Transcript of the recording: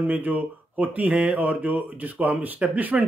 में जो होती हैं और जो जिसको हम इस्टेब्लिशमेंट।